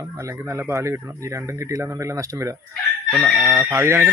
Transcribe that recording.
അല്ലെങ്കിൽ നല്ല പാല് കിട്ടണം. ഈ രണ്ടും കിട്ടിയില്ല എന്നുണ്ടെങ്കിൽ നഷ്ടം വരിക. അപ്പം ഭാവിയിലാണെങ്കിൽ.